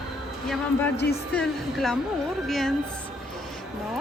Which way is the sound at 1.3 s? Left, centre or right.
Centre.